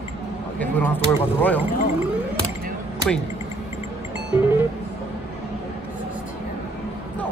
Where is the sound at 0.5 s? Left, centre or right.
Centre.